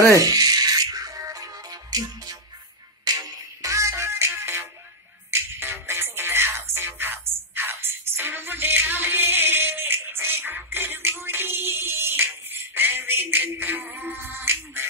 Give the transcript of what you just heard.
रे।